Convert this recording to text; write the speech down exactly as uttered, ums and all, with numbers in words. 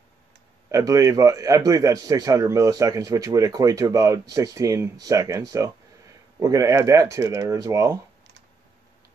I believe, uh, I believe that's six hundred milliseconds, which would equate to about sixteen seconds. So we're gonna add that to there as well.